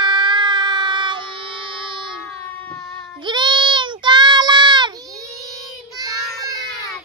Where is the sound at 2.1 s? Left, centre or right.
Centre.